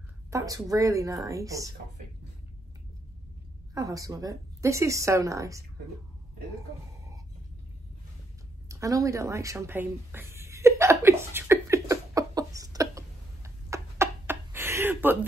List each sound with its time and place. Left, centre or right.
0.3 s a woman's voice: centre
3.7 s a woman's voice: centre
8.6 s a sound: centre